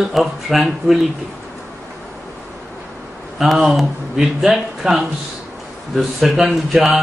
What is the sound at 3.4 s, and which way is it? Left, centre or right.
Speech, centre.